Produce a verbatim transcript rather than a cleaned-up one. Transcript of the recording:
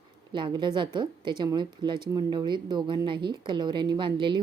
लागलं जातं. त्याच्यामुळे फुलाची मंडवळी दोघांनाही कलवऱ्यांनी बांधलेली.